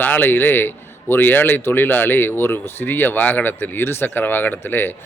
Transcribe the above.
சாலையிலே ஒரு ஏழை தொழிலாளி ஒரு சிறிய வாகனத்தில், இருசக்கர வாகனத்திலே.